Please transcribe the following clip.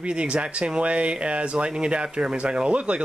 Be the exact same way as a Lightning adapter. I mean, it's not going to look like a